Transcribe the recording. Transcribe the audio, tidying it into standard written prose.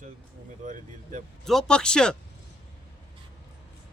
उमेदवारी देईल त्या. जो पक्ष.